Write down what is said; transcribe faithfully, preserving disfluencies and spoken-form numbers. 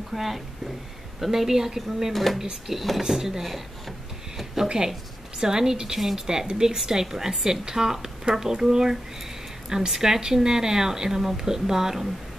Crack. But maybe I could remember and just get used to that. Okay, so I need to change that. The big stapler, I said top purple drawer. I'm scratching that out and I'm gonna put bottom.